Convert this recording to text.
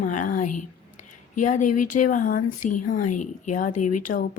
माळा आहे. या देवीचे वाहन सिंह आहे. या देवीच्या.